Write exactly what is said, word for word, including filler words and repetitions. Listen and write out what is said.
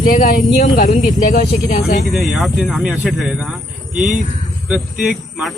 काय नियम घालून दितले काय अशें कितें आसा? आमी कितें ह्या बाबतीन आमी अशें ठरयता की प्रत्येक.